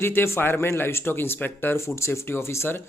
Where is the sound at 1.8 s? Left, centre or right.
Left.